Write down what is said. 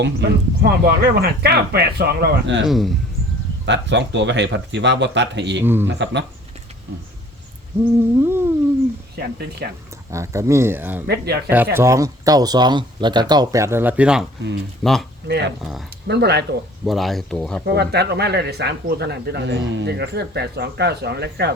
มันห่อบอกเลยว่าหัน982เราอ่ะ เออ อืม ตัดสองตัวไปให้ผัดสีว่าบ่ตัดให้อีกนะครับเนาะ เขียนเป็นเขียน ก็มี เม็ดเดียวแค่ 82 92แล้วก็98นั่นละพี่น้อง อืม เนาะ แม่นมันบ่หลายตัว บ่หลายตัวครับ เพราะว่าตัดออกมาเลยได้สามคู่เท่านั้นพี่น้องเลยนี่ก็คือ82 92และ